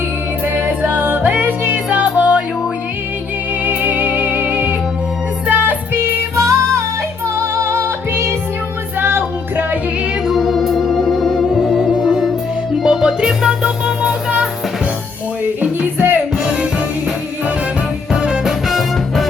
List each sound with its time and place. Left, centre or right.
0.4 s music: right
1.9 s music: right
3.6 s music: right
5.5 s music: right
9.0 s music: right
10.3 s music: centre
12.8 s music: centre
15.8 s music: right
16.4 s music: right
18.7 s music: centre